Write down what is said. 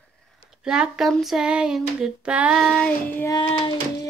Like I'm saying goodbye.